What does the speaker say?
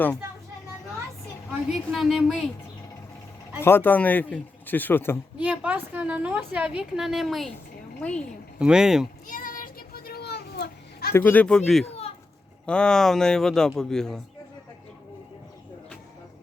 Там вже на носі. А вікна не миті. Хата не. Чи що там? Ні, паска на носі, а вікна не миті. Миємо. Миємо. Ні, нарешті по-другому було. А Ти куди побіг? А, в неї вода побігла.